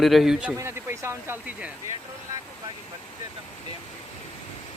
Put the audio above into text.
રહ્યું છે. મહિનાથી પૈસા આવવાનું ચાલતી છે. પેટ્રોલ નાખો, બાકી બધે તમે ડેમ.